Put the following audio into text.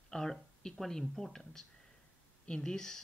are equally important. In this